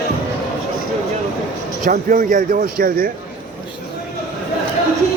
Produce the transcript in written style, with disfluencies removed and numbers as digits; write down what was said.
Şampiyon geldi, hoş geldi.